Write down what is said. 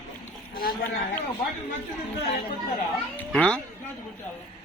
ఆ?